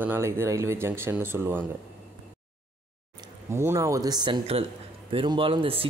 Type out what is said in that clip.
அதனால் இது ரயில்வே ஜங்ஷன்னு சொல்லுவாங்க. மூணாவது சென்ட்ரல். பெரும்பாலும் இந்த